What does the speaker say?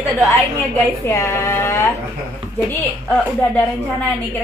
Kita doain ya guys ya. Jadi udah ada rencana nih.